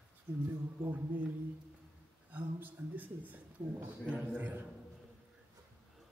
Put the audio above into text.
Bormeri house, and this is tomb of Mary there.